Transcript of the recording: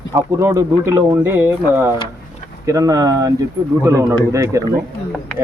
ఆ కుర్రోడు డ్యూటీలో ఉండి కిరణ్ అని చెప్పి డ్యూటీలో ఉన్నాడు, ఉదయ్ కిరణ్.